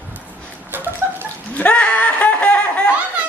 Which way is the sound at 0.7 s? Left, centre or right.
Right.